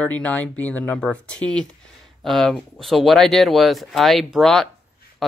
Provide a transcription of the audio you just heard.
39 being the number of teeth. So what I did was I brought a